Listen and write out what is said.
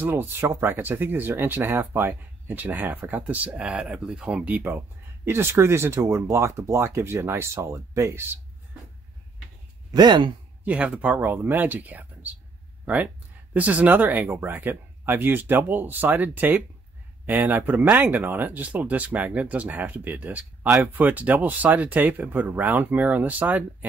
Little shelf brackets. I think these are 1.5 inches by 1.5 inches. I got this at, I believe, Home Depot. You just screw these into a wooden block. The block gives you a nice solid base. Then you have the part where all the magic happens, right? This is another angle bracket. I've used double-sided tape and I put a magnet on it, just a little disc magnet. It doesn't have to be a disc. I've put double-sided tape and put a round mirror on this side.